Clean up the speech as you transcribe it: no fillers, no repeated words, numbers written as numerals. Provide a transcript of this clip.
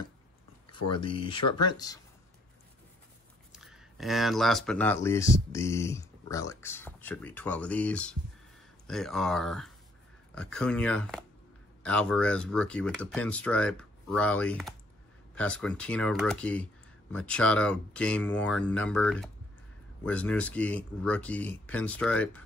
For the short prints. And last but not least, the relics. Should be 12 of these. They are Acuna, Alvarez rookie with the pinstripe, Raleigh, Pasquantino rookie, Machado game worn numbered, Wisniewski rookie pinstripe.